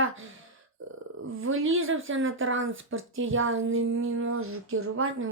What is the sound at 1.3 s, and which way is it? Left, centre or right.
Speech, right.